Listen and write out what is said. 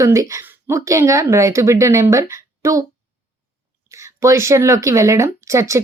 ముఖ్యంగా రైతు బిడ్డ నెంబర్ 2 పొజిషన్లోకి వెళ్ళడం చర్చ.